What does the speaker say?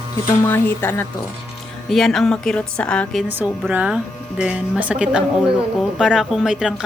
Itong mga hita na to. Yan ang makirot sa akin sobra. Then masakit ang ulo ko. Para akong may trangkaso.